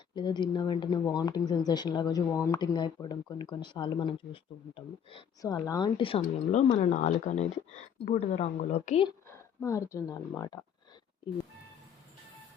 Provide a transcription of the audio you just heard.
లేదా తిన్న వెంటనే వామిటింగ్ సెన్సేషన్ లాగా వచ్చి వామిటింగ్ అయిపోవడం కొన్ని కొన్నిసార్లు మనం చూస్తూ ఉంటాము. సో అలాంటి సమయంలో మన నాలుక అనేది బూడిద రంగులోకి మారుతుంది అన్నమాట.